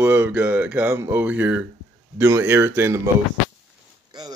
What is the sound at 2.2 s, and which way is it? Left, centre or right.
Speech, right.